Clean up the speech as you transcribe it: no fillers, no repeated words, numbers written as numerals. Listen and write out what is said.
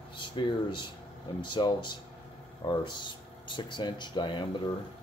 Spheres themselves are 6-inch diameter.